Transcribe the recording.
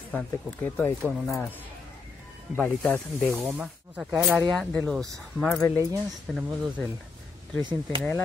Bastante coqueto ahí con unas balitas de goma. Vamos acá al área de los Marvel Legends. Tenemos los del Tri Centinela.